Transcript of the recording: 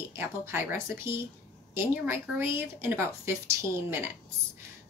Apple pie recipe in your microwave in about 15 minutes.